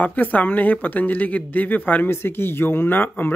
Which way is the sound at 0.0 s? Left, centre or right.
Left.